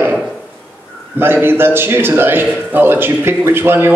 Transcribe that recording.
Maybe that's you today. I'll let you pick which one you